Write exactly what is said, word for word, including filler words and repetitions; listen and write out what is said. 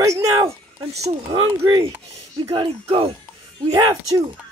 Right now, I'm so hungry. We gotta go. We have to.